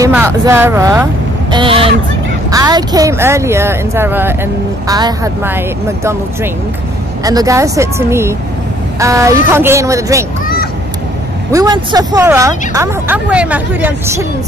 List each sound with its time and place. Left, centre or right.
0.0 s speech: centre
11.5 s speech: centre